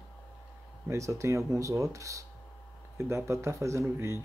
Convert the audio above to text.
Mas eu tenho alguns outros que dá pra estar fazendo vídeo.